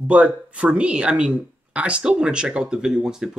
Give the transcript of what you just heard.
But for me, I mean, I still want to check out the video once they put